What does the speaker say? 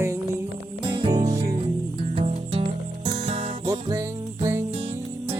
ลงนี้ไม่มีชื่อ บทเพลงเพลงนี้ไม่